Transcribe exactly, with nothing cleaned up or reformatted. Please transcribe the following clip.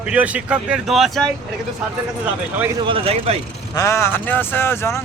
প্রিয় শিক্ষকদের দোয়া চাই, এটা কিন্তু স্যারদের কাছে যাবে। সবাই কিছু বলে জাকির ভাই। হ্যাঁ, 안녕하세요. 저는।